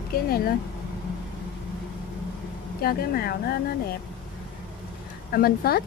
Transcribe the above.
Cái này lên cho cái màu nó đẹp. Và mình phết.